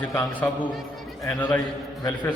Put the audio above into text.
Kang Sabu NRI welfare.